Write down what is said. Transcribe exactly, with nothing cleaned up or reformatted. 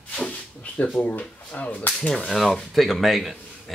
Step over out of the camera and I'll take a magnet.